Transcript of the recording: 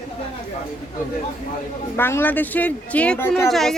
বাংলাদেশের যে কোনো জায়গায়।